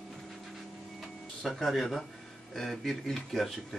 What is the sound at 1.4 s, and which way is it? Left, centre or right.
Speech, centre.